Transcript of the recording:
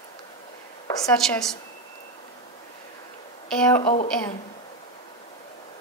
Such as LON.